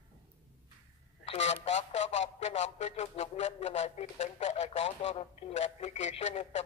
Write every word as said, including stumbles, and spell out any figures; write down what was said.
जी अल्ताफ साहब, आपके नाम पे जो UBL United bank का अकाउंट और उसकी एप्लीकेशन इस।